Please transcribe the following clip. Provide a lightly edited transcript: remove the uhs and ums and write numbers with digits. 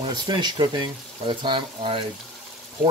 When it's finished cooking, by the time I pour